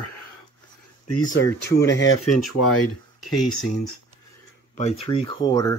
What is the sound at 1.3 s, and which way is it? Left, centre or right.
Speech, left.